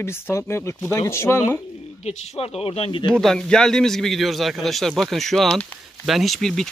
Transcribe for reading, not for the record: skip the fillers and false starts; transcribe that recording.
Biz tanıtmayı unuttuk. Buradan geçiş var mı? Geçiş var da oradan gidelim. Buradan geldiğimiz gibi gidiyoruz arkadaşlar. Bakın şu an ben hiçbir bitki